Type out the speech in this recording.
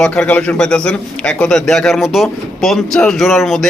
লক্ষার collection পাইতেছেন, এক কথায় দেখার মতো 50 জোড়ার মধ্যে।